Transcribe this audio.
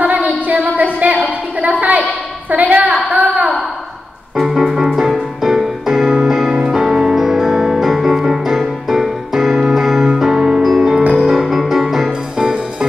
ソロに注目してお聴きください。それではどうぞ。